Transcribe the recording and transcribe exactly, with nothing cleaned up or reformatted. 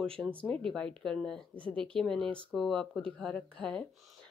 Portions में divide करना है। जैसे देखिए मैंने इसको आपको दिखा रखा है।